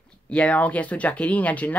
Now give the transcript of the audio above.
Gli avevamo chiesto Giaccherini a gennaio.